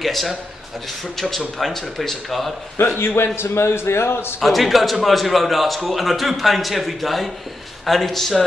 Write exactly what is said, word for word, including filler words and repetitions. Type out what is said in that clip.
Guesser. I just chuck some paint and a piece of card. But you went to Moseley Art School. I did go to Moseley Road Art School, and I do paint every day. And it's. Uh,